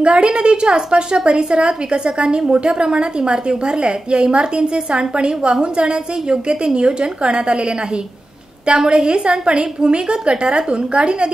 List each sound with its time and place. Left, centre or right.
0.0 s a woman's voice: right
8.7 s a woman's voice: right